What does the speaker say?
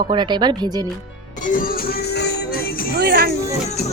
পকোড়াটা এবার ভেজে নিই।